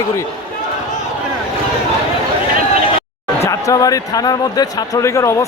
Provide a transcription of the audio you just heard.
করি। যাত্রাবাড়ি থানার মধ্যে ছাত্রলীগের অবস্থা।